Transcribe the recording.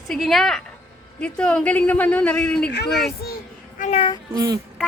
Sige nga. Dito, ang galing naman no, naririnig ko eh. Ano?